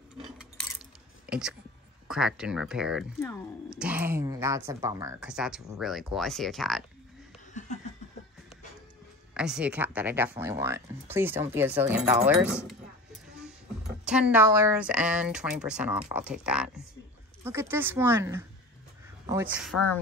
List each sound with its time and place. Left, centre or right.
1.2 s a sound: centre
2.0 s speech: centre
7.5 s chuckle: left
9.3 s speech: centre
14.0 s speech: centre